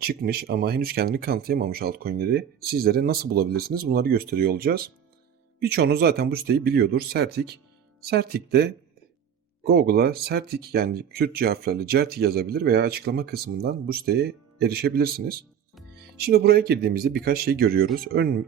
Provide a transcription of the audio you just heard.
Çıkmış ama henüz kendini kanıtlayamamış altcoin'leri sizlere nasıl bulabilirsiniz, bunları gösteriyor olacağız. Birçoğunuz zaten bu siteyi biliyordur. CertiK. CertiK'te Google'a CertiK, yani Kürtçe harflerle CertiK yazabilir veya açıklama kısmından bu siteye erişebilirsiniz. Şimdi buraya girdiğimizde birkaç şey görüyoruz.